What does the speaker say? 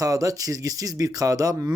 K'da, çizgisiz bir K'da.